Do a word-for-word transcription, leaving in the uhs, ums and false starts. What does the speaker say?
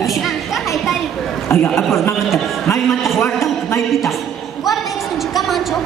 Ah, kaqay tarikun. Ay, apur mamata, maymantaq guardanki, maypitaq? Guardaykusunchik kamanchu.